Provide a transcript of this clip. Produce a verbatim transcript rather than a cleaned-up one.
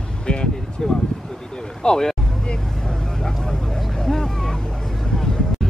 Yeah. Nearly two hours to bloody do it. Oh yeah.